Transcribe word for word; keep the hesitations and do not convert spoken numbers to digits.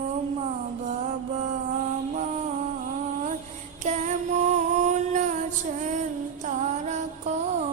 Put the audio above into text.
মা বাবা আমার কেমন আছেন তারা?